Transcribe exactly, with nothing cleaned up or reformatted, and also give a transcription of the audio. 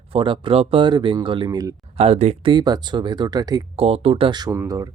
For a proper Bengali meal. আর দেখতেই পাচ্ছ ভেতরটা ঠিক কতটা সুন্দর।